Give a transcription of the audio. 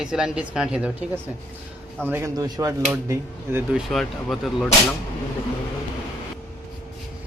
AC line disconnect হয়ে যাবে, ঠিক আছে। আমরা এখানে 200 ওয়াট লোড দিই, এই যে 200 ওয়াট আপাতত লোড দিলাম।